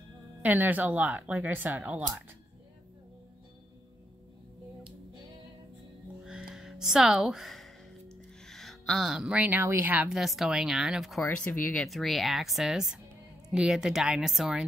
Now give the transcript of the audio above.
And there's a lot, like I said, a lot. So, right now we have this going on. Of course, if you get 3 axes, you get the dinosaur and